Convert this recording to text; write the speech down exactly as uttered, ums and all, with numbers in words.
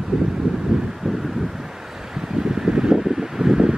(no speech)